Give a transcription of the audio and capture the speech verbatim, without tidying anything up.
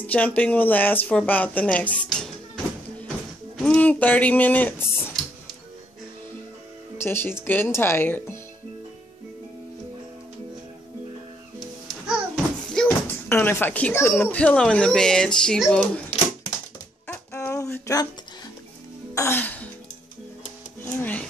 Jumping will last for about the next mm, thirty minutes till she's good and tired. And if I keep putting the pillow in the bed, she will... Uh-oh, I dropped. Uh, all right.